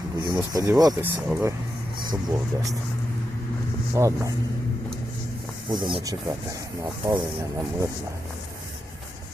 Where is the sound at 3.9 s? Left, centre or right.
Centre.